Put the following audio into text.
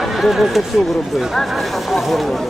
Треба котел робити.